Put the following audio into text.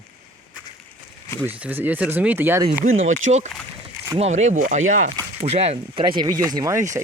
Друзі, ви це розумієте, я якби новачок, спіймав рибу, а я вже третє відео знімаюся.